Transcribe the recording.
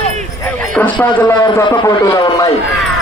కృష్ణా జిల్లా వారి జత పోటీలో ఉన్నాయి.